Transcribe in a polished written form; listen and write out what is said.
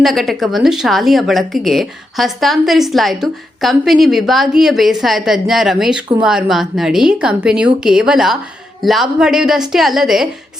ಘಟಕವನ್ನು ಶಾಲೆಯ ಬಳಕೆಗೆ ಹಸ್ತಾಂತರಿಸಲಾಯಿತು. ಕಂಪನಿ ವಿಭಾಗೀಯ ಬೇಸಾಯ ತಜ್ಞ ರಮೇಶ್ ಕುಮಾರ್ ಮಾತನಾಡಿ, ಕಂಪನಿಯು ಕೇವಲ ಲಾಭ ಪಡೆಯುವುದಷ್ಟೇ ಅಲ್ಲದೆ.